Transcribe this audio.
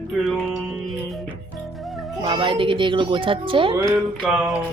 বাবা এদিকে যেগুলো গোছাচ্ছে। Welcome.